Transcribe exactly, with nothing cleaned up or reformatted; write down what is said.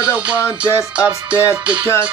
The one that's upstairs because.